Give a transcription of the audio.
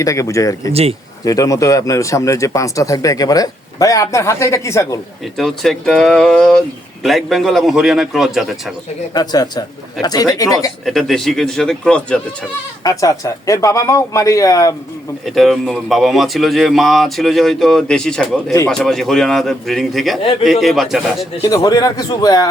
এটাকে বোঝায় আর কি। জি। যে এটার মতো আপনার সামনের যে পাঁচটা থাকবে একেবারে। ভাই, আপনার হাতে এটা কি ছাগল? এটা হচ্ছে একটা ব্ল্যাক বেঙ্গল এবং হরিয়ানা ক্রস জাতের ছাগল। আচ্ছা আচ্ছা আচ্ছা, এটা ক্রস, এটা দেশি কিছুর সাথে ক্রস জাতের ছাগল। আচ্ছা আচ্ছা, এর বাবা মাও মানে এটা বাবা মা ছিল যে, মা ছিল যে হয়তো দেশি ছাগল, এর পাশাপাশি হরিয়ানা ব্রিডিং থেকে এই বাচ্চাটা আসে। কিন্তু হরিয়ানার কিছু।